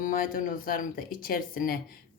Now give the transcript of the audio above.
Maydanozlarımı da içerisine.